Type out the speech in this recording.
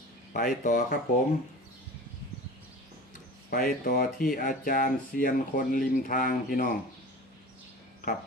ไปต่อครับผม ไปต่อที่อาจารย์เซียนคนริมทางพี่น้อง ครับ